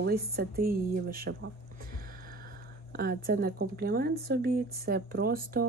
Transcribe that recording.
Колись це ти її вишивав. Це не комплімент собі, це просто.